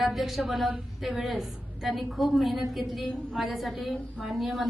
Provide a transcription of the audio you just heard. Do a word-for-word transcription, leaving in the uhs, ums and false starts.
अध्यक्ष बनवते वेळेस त्यांनी खूप मेहनत घेतली माझ्यासाठी. माननीय.